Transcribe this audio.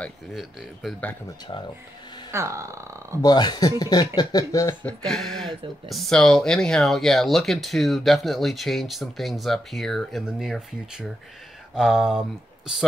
Like, dude, put it back on the child. Aww. But She's got her eyes open. So anyhow, yeah, looking to definitely change some things up here in the near future.